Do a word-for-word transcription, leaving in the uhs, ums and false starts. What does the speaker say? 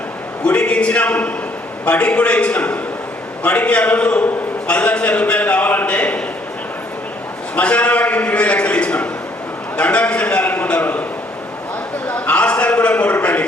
గుడికి ఇచ్చినాం, బడికి కూడా ఇచ్చినాం. బడికి ఆ రోజు పది లక్షల రూపాయలు కావాలంటే శ్మశాన వాటికి ఇరవై లక్షలు ఇచ్చినాం. గంగా కిషన్ గారు అనుకుంటారు, హాస్టల్ కూడా కోటి రూపాయలు.